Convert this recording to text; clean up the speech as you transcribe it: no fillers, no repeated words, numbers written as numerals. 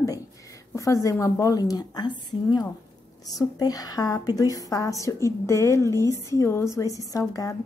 Bem, vou fazer uma bolinha assim, ó. Super rápido e fácil e delicioso esse salgado.